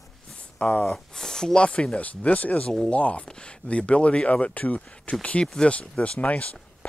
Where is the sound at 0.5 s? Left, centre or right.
Left.